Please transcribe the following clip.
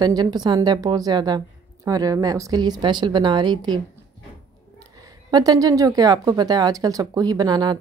मतंजन पसंद है बहुत ज़्यादा और मैं उसके लिए स्पेशल बना रही थी। मतंजन जो कि आपको पता है आजकल सबको ही बनाना।